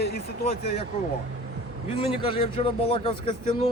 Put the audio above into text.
І ситуація якова. Він мені каже, я вчора балакав з Костяном.